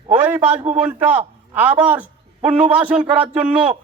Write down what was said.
ওই বাসভবনটা আবার পুনর্বাসন করার জন্য।